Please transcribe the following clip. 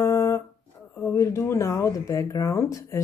We'll do now the background.